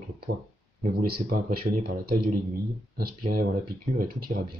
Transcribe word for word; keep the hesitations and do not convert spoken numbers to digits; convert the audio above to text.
Poids. Ne vous laissez pas impressionner par la taille de l'aiguille, inspirez avant la piqûre et tout ira bien.